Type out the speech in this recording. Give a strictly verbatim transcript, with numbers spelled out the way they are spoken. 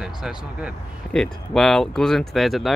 So it's all good. Good. Well, it goes into the edit now.